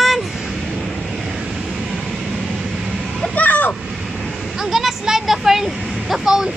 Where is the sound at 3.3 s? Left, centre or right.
Left.